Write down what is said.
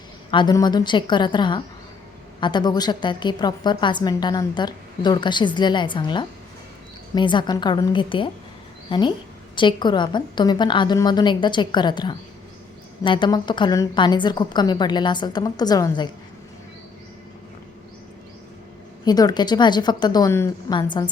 अधूनमधून चेक करत राहा. आता बघू शकतात की प्रॉपर 5 मिनटानंतर दोडका शिजलेला आहे चांगला. मी झाकण काढून घेते आणि चेक करू आपण. तुम्ही पण अधूनमधून एकदा चेक करत राहा, नाहीतर मग तो खालून पाणी जर खूप कमी पडलेला असेल तर मग तो जळून जाईल. ही दोडक्याची भाजी फक्त 2 माणसांसाठी.